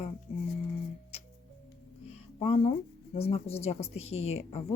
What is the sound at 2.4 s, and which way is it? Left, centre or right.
Speech, left.